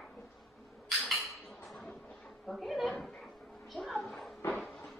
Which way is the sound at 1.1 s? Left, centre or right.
Centre.